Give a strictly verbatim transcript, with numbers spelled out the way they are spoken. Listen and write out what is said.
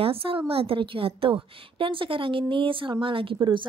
Salma terjatuh. Dan sekarang ini Salma lagi berusaha.